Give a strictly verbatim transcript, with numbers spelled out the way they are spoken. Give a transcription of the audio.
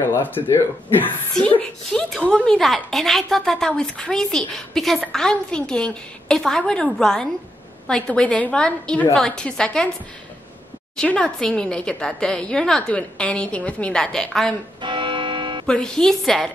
Left to do. See, he told me that, and I thought that that was crazy because I'm thinking if I were to run like the way they run, even Yeah. for like two seconds, you're not seeing me naked that day. You're not doing anything with me that day. I'm. But he said.